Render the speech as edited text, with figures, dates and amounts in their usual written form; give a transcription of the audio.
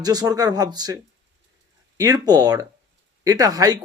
সরকার ভাবছে। এরপর এটা হাইকোর্ট।